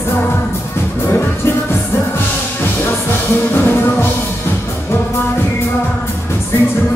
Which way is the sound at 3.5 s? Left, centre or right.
Left.